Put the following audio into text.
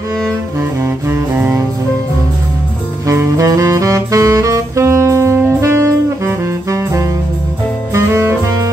(no speech)